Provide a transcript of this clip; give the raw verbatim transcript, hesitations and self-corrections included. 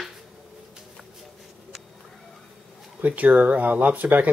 Put your uh, lobster back in.